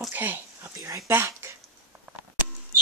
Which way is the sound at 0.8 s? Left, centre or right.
Right.